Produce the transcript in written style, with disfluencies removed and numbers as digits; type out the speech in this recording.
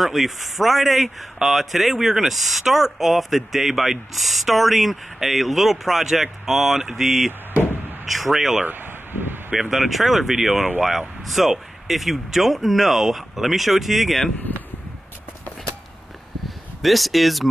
Currently Friday. Today we are going to start off the day by starting a little project on the trailer. We haven't done a trailer video in a while. So if you don't know, let me show it to you again. This is